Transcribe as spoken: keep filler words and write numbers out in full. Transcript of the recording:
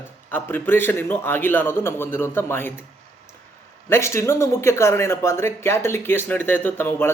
ಆ ಪ್ರಿಪ್ರೇಷನ್ ಇನ್ನೂ ಆಗಿಲ್ಲ ಅನ್ನೋದು ನಮಗೊಂದಿರುವಂಥ ಮಾಹಿತಿ. ನೆಕ್ಸ್ಟ್ ಇನ್ನೊಂದು ಮುಖ್ಯ ಕಾರಣ ಏನಪ್ಪ ಅಂದರೆ, ಕ್ಯಾಟಲ್ಲಿ ಕೇಸ್ ನಡೀತಾ ಇತ್ತು. ತಮಗೆ ಭಾಳ.